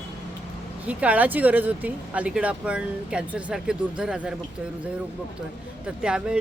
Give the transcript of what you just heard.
ही काळाची गरज होती. अलीकडे आपण कॅन्सरसारखे दुर्धर आजार बघतोय, हृदयरोग बघतोय, तर त्यावेळी.